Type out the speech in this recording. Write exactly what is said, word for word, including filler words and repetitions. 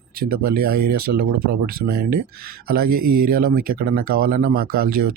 చింతపల్లి ఆ ఏరియాస్లలో కూడా ప్రాపర్టీస్ ఉన్నాయండి. అలాగే ఈ ఏరియాలో మీకు ఎక్కడన్నా కావాలన్నా మాకు కాల్ చేయవచ్చు.